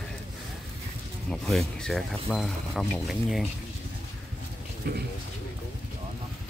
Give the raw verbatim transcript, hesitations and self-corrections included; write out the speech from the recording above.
Ngọc Huyền sẽ thắp ông một nén nhang.